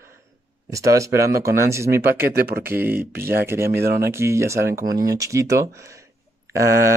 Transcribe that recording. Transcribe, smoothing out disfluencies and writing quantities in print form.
Estaba esperando con ansias mi paquete porque pues, ya quería mi dron aquí, ya saben, como niño chiquito.